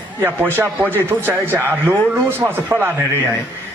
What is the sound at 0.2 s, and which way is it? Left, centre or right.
A man's voice, right.